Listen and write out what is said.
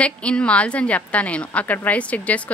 Check in malls అని చెప్తా నేను, అక్కడ ప్రైస్ చెక్ చేసుకొని.